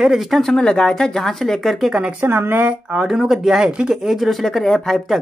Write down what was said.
Resistance हमने लगाया था जहां से लेकर के कनेक्शन हमने आर्डुइनो को दिया है, ठीक है, A0 से लेकर A5 तक।